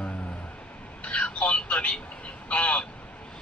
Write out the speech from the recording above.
本当に。うん。